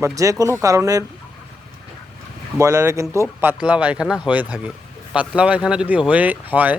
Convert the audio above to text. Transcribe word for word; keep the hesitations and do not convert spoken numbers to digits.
বা যে কোনো কারণের ব্রয়লারে কিন্তু পাতলা পায়খানা হয়ে থাকে। পাতলা পায়খানা যদি হয়ে হয়।